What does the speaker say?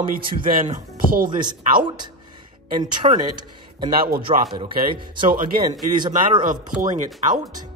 Me to then pull this out and turn it, and that will drop it, okay? So again, it is a matter of pulling it out.